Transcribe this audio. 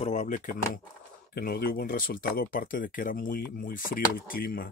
probable que no dio buen resultado, aparte de que era muy, muy frío el clima.